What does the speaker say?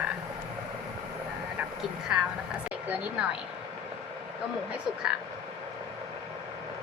ดับกลิ่นคาวนะคะ ใส่เกลือนิดหน่อย ต้มหมูให้สุกค่ะ